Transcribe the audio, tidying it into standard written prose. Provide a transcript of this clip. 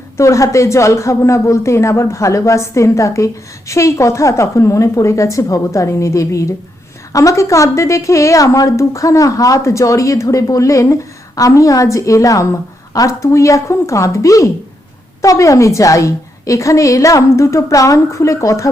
তোর হাতে জল খাবো না বলতেন, আবার ভালোবাসতেন তাকে। সেই কথা তখন মনে পড়ে গেছে ভবতারিণী দেবীর। আমাকে কাঁদতে দেখে আমার দুখানা হাত জড়িয়ে ধরে বললেন, আমি আজ এলাম, আর তুই এখন কাঁদবি? তবে আমি যাই। এখানে এলাম দুটো প্রাণ খুলে কথা।